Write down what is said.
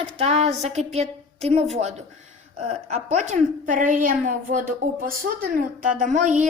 Та закип'ятимо воду. А потім перельємо воду у посудину та дамо їй.